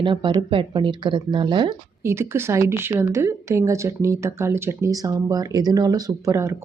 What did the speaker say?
ஏன்னா பருப்பு ஆட் பண்ணியிருக்கிறதுனால. இதுக்கு சைட் டிஷ் வந்து தேங்காய் சட்னி, தக்காளி சட்னி, சாம்பார் எதுனாலும் சூப்பராக இருக்கும்.